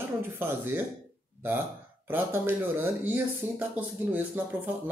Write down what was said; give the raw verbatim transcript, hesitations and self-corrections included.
De fazer, tá? Pra tá melhorando e assim tá conseguindo isso na prova,